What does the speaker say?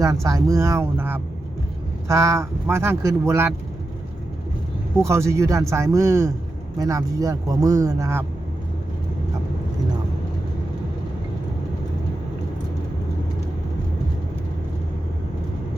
ด้านซ้ายมือเฮานะครับ ถ้ามาทางเขื่อนอุบลรัตน์ ภูเขาสิอยู่ด้านซ้ายมือ แม่น้ำสิอยู่ด้านขวามือนะครับ ครับพี่น้อง